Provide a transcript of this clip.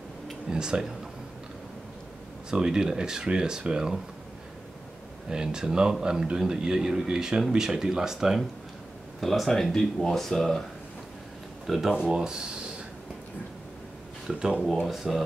Inside. So we did an X-ray as well. And now I'm doing the ear irrigation, which I did last time. The last time I did was the dog was